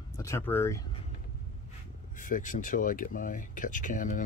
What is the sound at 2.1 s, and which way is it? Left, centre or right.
Speech, left.